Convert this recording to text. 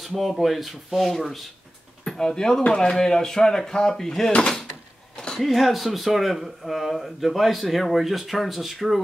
Small blades for folders. The other one I made, I was trying to copy his. He has some sort of device in here where he just turns a screw.